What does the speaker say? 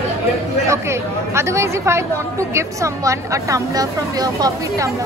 Okay. Otherwise, if I want to gift someone a tumbler from your coffee tumbler.